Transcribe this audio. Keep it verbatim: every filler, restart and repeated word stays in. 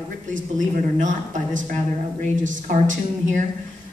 Ripley's Believe It or Not, by this rather outrageous cartoon here.